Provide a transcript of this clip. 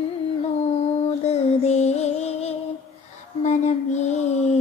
மோதுதேன் மனம்.